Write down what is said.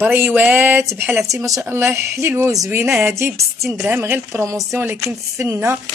بريوات بحال عرفتي ما شاء الله حليلوه وزوينه. هذه ب 60 درهم غير ال promotion، لكن فنه.